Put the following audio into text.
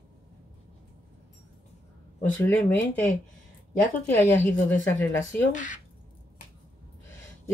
Posiblemente ya tú te hayas ido de esa relación.